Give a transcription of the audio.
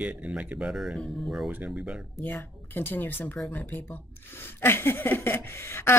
It and make it better, and we're always going to be better. Yeah, continuous improvement, people.